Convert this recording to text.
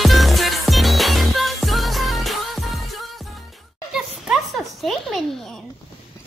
Discuss the same minion.